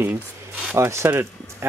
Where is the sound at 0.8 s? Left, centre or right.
Right.